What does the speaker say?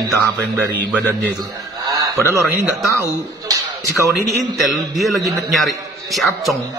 Entah apa yang dari badannya itu. Padahal orang ini nggak tahu. Si kawan ini intel, dia lagi nyari si Acong.